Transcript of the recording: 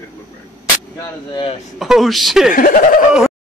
Got his ass. Oh shit! Oh.